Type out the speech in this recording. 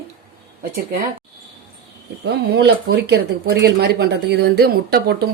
வச்சுருக்கேன். இப்போ மூளை பொரிக்கிறதுக்கு, பொரியல் மாதிரி பண்ணுறதுக்கு இது வந்து முட்டை போட்டும்.